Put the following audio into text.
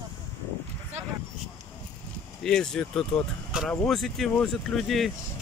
Ездят тут вот паровозики, возят людей.